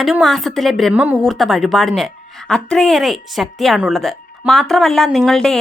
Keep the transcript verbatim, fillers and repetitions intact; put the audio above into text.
ധനുമാസത്തിലെ ബ്രഹ്മമുഹൂർത്ത വഴിപാടിന് അത്രയേറെ ശക്തിയാണുള്ളത്. മാത്രമല്ല, നിങ്ങളുടെ